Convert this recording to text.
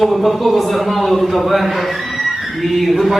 Випадково загнали отуда вендор, і ви